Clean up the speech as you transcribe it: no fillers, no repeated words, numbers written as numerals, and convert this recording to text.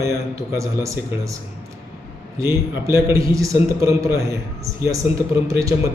तुका झालासे कळस. म्हणजे आपल्याकडे ही जी संत परंपरा आहे, या संत परंपरेच्या.